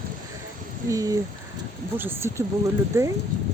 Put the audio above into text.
І, боже, стільки було людей.